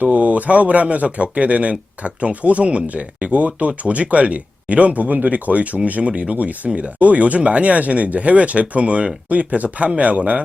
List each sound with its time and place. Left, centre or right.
0.0 s speech: right